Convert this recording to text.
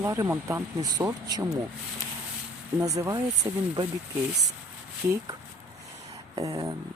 Ремонтантний сорт. Чому? Називається він Baby Cake.